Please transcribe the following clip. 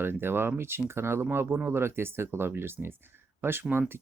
Devamı için kanalıma abone olarak destek olabilirsiniz. Aşk Mantık.